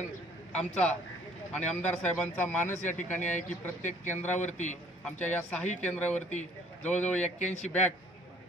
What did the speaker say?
आमचा आणि आमदार साहेबांचा मानस या ठिकाणी आहे की प्रत्येक केंद्रावरती, आमच्या या साही केंद्रावरती जवळजवळ 81 बॅग.